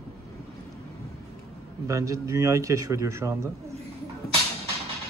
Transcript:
Bence dünyayı keşfediyor şu anda.